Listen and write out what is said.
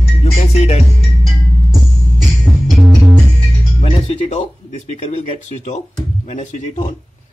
You can see that when I switch it off, the speaker will get switched off. When I switch it on,